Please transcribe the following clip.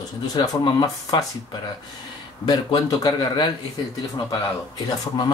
Entonces la forma más fácil para ver cuánto carga real es el teléfono apagado. Es la forma más